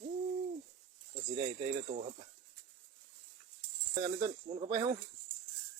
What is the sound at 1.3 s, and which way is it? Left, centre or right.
Speech, centre.